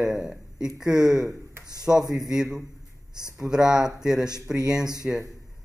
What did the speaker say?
E que só vivido se poderá ter a experiência.